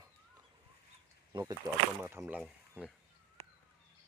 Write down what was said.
นกกระจอกก็มาทำรังเนี่ย